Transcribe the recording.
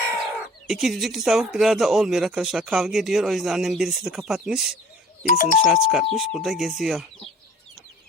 İki cücüklü tavuk bir arada olmuyor arkadaşlar. Kavga ediyor. O yüzden annem birisini kapatmış. Birisini dışarı çıkartmış. Burada geziyor.